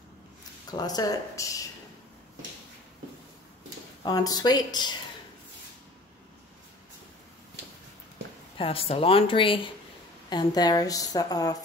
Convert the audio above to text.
Closet, ensuite, past the laundry, and there's the